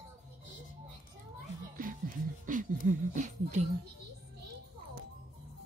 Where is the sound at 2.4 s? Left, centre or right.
Right.